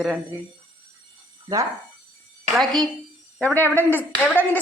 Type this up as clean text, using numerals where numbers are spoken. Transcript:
ഇതാ ബ്ലാക്കി, എവിടെ എവിടെ നിന്റെ?